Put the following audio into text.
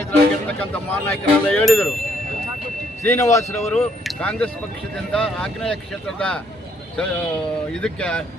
ಆಗಿರ್ತಕ್ಕಂಥ ಮಹಾನಾಯಕರೆಲ್ಲ ಹೇಳಿದರು. ಶ್ರೀನಿವಾಸರವರು ಕಾಂಗ್ರೆಸ್ ಪಕ್ಷದಿಂದ ಆಗ್ನೇಯ ಕ್ಷೇತ್ರದ ಇದಕ್ಕೆ.